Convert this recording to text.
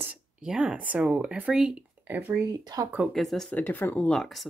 Yeah, so every top coat gives us a different look. So